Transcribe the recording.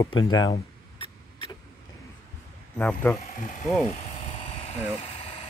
Up and down. And I've got, Oh, hey up.